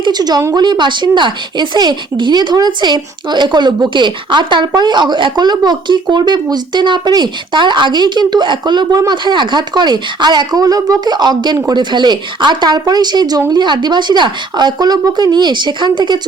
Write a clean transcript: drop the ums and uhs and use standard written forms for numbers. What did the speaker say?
কিছু জঙ্গলি বাসিন্দা এসে ঘিরে ধরেছে একলব্যকে। আর তারপরে একলব্য কি করবে বুঝতে না পেরে তার আগেই কিন্তু একলব্যর মাথায় আঘাত করে আর একলব্যকে অজ্ঞান করে ফেলে। আর তারপরেই সেই জঙ্গলি আদিবাসীরা একলব্যকে নিয়ে সেখান থেকে।